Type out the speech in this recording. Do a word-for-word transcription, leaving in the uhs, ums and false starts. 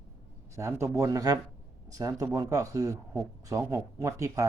สามตัวบนนะครับสามตัวบนก็คือหก สอง หกงวดที่ผ่าน